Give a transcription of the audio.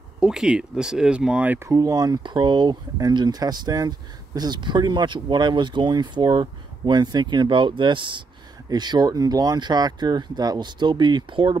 Okay, this is my Poulan Pro engine test stand. This is pretty much what I was going for when thinking about this. A shortened lawn tractor that will still be portable.